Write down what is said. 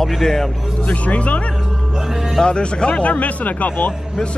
I'll be damned. Is there strings on it? There's a couple. They're missing a couple.